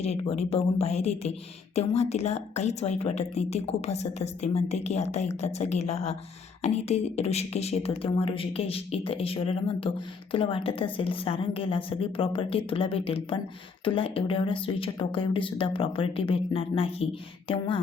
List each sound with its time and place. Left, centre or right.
0.0 s speech: left